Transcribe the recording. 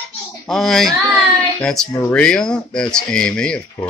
Hi. Hi. That's Maria. That's Amy, of course.